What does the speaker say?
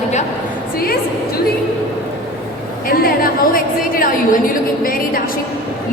So yes, Juhi, എന്താണ്, how excited are you? And you looking very dashing.